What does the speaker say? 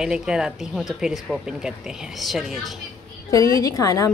लेकर आती हूँ तो फिर इसको ओपन करते हैं। चलिए जी खाना हम।